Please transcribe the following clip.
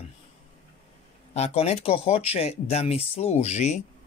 Ako netko hoće da mi služi,